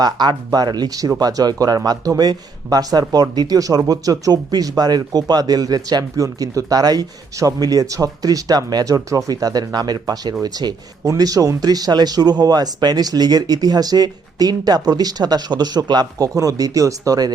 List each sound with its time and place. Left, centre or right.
0.0 s a man's voice: right